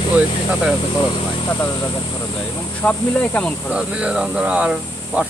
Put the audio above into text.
তো এতে 7-8 হাজার খরচ হয়। 7-8 হাজার খরচ হয়। এবং সব মিলিয়ে কেমন খরচ? সব মিলে ধরো আর 500।